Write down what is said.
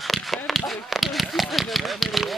That is the closest I've ever been.